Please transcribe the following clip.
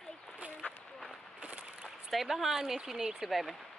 Stay behind me if you need to, baby.